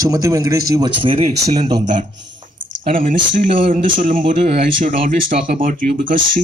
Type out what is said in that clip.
Sumathi Venkatesh ji was very excellent on that. ஆனால் மினிஸ்ட்ரியில் வந்து சொல்லும்போது I should always talk about you because she